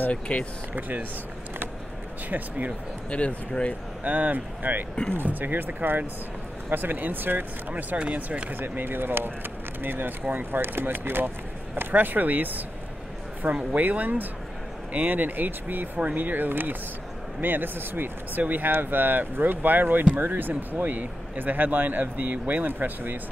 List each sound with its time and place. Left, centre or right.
0.1 s speech: left
0.7 s speech: right
2.2 s speech: right
3.1 s speech: left
4.0 s speech: right
7.7 s speech: right
8.5 s speech: right